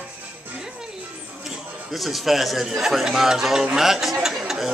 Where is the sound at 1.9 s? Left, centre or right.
Centre.